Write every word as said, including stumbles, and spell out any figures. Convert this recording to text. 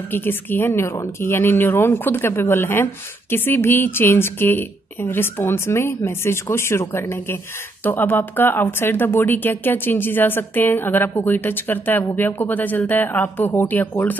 की किसकी है? न्यूरॉन की। यानी न्यूरॉन खुद कैपेबल है किसी भी चेंज के रिस्पॉन्स में मैसेज को शुरू करने के। तो अब आपका outside the body क्या क्या चेंजेस आ सकते हैं? अगर आपको कोई टच करता है, वो भी आपको पता चलता है। आप हॉट या कोल्ड।